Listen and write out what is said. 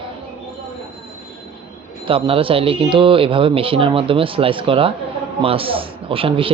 তো আপনারা চাইলে কিন্তু এভাবে মেশিনের মাধ্যমে স্লাইস করা মাছ ওশান ফিশের।